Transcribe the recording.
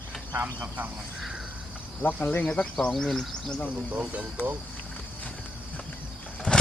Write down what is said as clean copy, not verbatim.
ทำครับทำ ล็อกกันเร่งให้สัก2 มิลไม่ต้อง ตรงตรงตรง